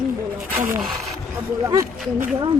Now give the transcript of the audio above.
બોલાવતા બોલાવ.